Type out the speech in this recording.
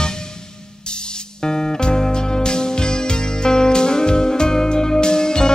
(no speech)